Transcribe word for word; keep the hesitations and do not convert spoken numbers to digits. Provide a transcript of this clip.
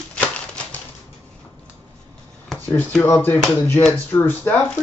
Series two update for the Jets, Drew Stafford.